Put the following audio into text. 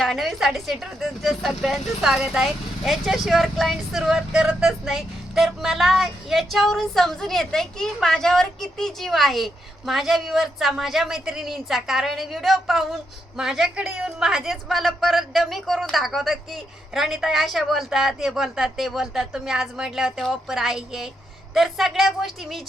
Janhvi sari centre तुमचं सगळ्यांचं स्वागत आहे. याच्याशिवाय क्लायंट सुरुवात करतच नाही. तर मला याच्यावरून समजून येत आहे की माझ्यावर किती जीव आहे माझ्या व्ह्युअर्सचा, माझ्या मैत्रिणींचा. कारण व्हिडिओ पाहून माझ्याकडे येऊन माझेच मला परत डमी करून दाखवतात की राणीताई अशा बोलतात, हे बोलतात, ते बोलतात, तुम्ही आज म्हटल्या होते ऑफर आहे हे. तर सगळ्या गोष्टी मी.